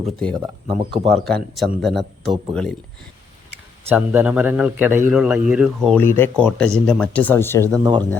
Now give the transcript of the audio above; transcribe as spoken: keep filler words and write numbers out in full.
പ്രത്യേകത നമുക്ക് പാർക്കാൻ ചന്ദനത്തോപ്പുകളിൽ. ചന്ദനമരങ്ങൾക്കിടയിലുള്ള ഈ ഒരു ഹോളിഡേ കോട്ടേജിന്റെ മറ്റ് സവിശേഷത എന്ന് പറഞ്ഞാൽ.